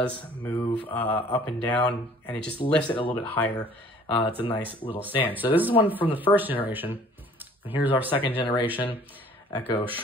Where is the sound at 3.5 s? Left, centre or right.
Centre.